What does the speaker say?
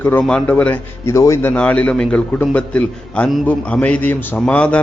ஆண்டவரே, இதோ இந்த நாளிலும் எங்கள் குடும்பத்தில் அன்பும் அமைதியும் சமாதானம்.